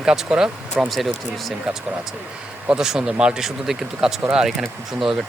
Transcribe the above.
কাজ করা, ফ্রন্ট সাইডেও কিন্তু সেম কাজ করা আছে। কত সুন্দর মাল্টি সুতোতে কিন্তু কাজ করা। আর এখানে খুব সুন্দরভাবে।